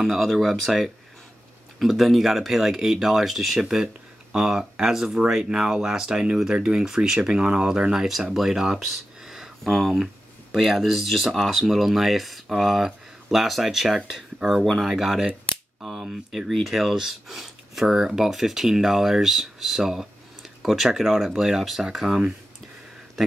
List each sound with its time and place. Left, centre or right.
0.0 s speech: centre
15.5 s cap gun: left
15.8 s speech: centre